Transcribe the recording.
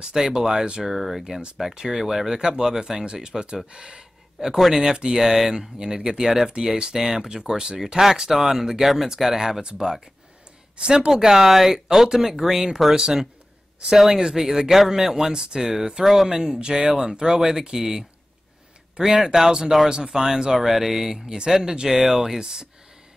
Stabilizer against bacteria, whatever. There are a couple other things that you're supposed to, according to the FDA, and you know, to get the FDA stamp, which of course you're taxed on, and the government's got to have its buck. Simple guy, ultimate green person, selling his, the government wants to throw him in jail and throw away the key. $300,000 in fines already. He's heading to jail. He's